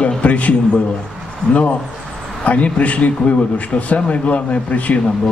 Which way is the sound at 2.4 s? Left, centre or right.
Left.